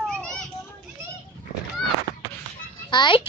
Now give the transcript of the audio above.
Hi.